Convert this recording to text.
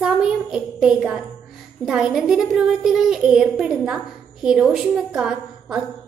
സമയം 8:15. ദൈനംദിന പ്രവൃത്തികളിൽ ഏർപ്പെടുന്ന ഹിരോഷിമക്കാർ.